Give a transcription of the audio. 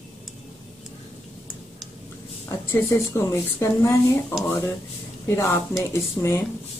अच्छे से इसको मिक्स करना है और फिर आपने इसमें